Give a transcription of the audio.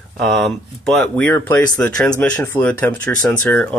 But we replaced the transmission fluid temperature sensor